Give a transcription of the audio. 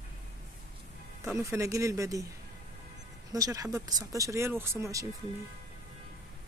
طقم فناجيل البديع 12 حبة ب19 ريال وخصمه 20%.